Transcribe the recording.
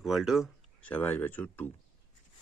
Equal to, شاباش بچو، 2۔